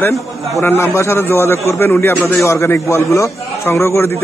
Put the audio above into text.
ওনার number সাথে যোগাযোগ করবেন, উনি আপনাদের এই অর্গানিক বোয়ালগুলো সংগ্রহ করে দিতে।